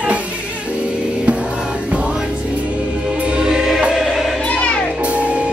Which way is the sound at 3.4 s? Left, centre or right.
Centre.